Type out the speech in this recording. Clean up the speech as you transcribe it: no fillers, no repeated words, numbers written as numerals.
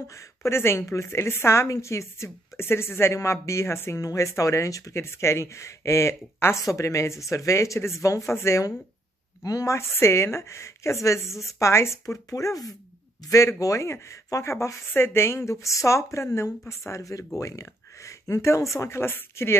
Por exemplo, eles sabem que se eles fizerem uma birra assim num restaurante porque eles querem a sobremesa, o sorvete, eles vão fazer uma cena que às vezes os pais, por pura vergonha, vão acabar cedendo só para não passar vergonha. Então, são aquelas crianças.